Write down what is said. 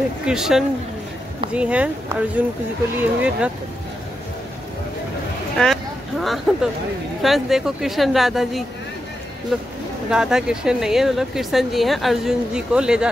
कृष्ण जी हैं अर्जुन जी को लिए हुए रथ। हाँ तो फ्रेंड्स देखो कृष्ण राधा जी, मतलब राधा कृष्ण नहीं है, मतलब कृष्ण जी हैं अर्जुन जी को ले।